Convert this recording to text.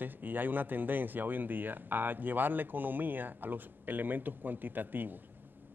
Y hay una tendencia hoy en día a llevar la economía a los elementos cuantitativos.